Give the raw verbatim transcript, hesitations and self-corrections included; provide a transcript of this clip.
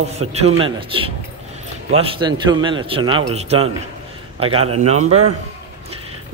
For two minutes. Less than two minutes and I was done. I got a number.